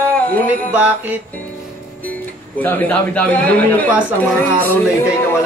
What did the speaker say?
Ngunit bakit Dami, dami, dami. Lumipas ang mga araw na ika'y nawala?